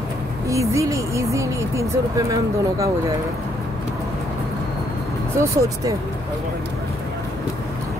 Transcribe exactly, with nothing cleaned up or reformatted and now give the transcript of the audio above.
Easily easily तीन सौ रुपये में हम दोनों का हो जाएगा। सो, सोचते हैं।